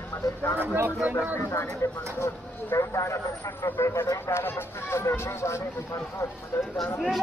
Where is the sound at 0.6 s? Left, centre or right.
Right.